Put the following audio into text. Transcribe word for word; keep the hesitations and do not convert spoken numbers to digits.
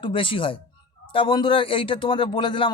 একটু বেশি হয়। তা বন্ধুরা, এইটা তোমাদের বলে দিলাম।